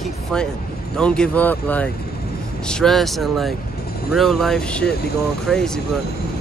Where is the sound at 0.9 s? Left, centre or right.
Centre.